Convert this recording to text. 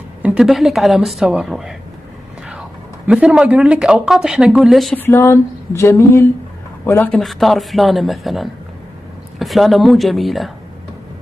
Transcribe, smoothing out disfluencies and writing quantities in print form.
انتبه لك على مستوى الروح. مثل ما يقولون لك أوقات إحنا نقول ليش فلان جميل ولكن اختار فلانة مثلا، فلانة مو جميلة.